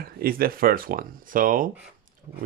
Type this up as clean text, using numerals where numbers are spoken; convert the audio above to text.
Is the first one. So